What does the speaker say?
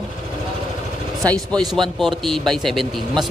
Size po is 140 by 70. Mas